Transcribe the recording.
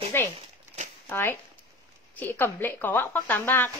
Rẻ. Đấy. Chị Cẩm Lệ có ạ, khoác 83.